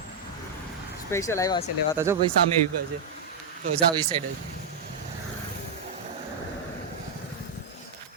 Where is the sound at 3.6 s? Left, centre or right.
Centre.